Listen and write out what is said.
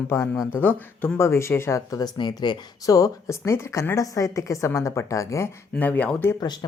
ಅನ್ನುವಂಥದ್ದು ತುಂಬ ವಿಶೇಷ ಆಗ್ತದೆ ಸ್ನೇಹಿತರೆ. ಸೊ ಸ್ನೇಹಿತರೆ, ಕನ್ನಡ ಸಾಹಿತ್ಯಕ್ಕೆ ಸಂಬಂಧಪಟ್ಟ ಹಾಗೆ ನಾವು ಯಾವುದೇ ಪ್ರಶ್ನೆ.